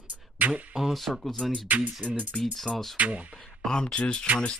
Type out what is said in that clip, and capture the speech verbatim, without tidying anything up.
Went on circles on these beats and the beats on swarm. I'm just trying to.